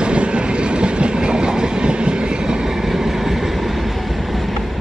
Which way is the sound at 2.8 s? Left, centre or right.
Centre.